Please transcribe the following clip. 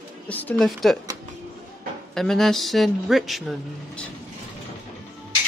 It's the lift at M&S in Richmond.